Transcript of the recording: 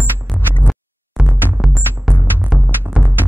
(no speech)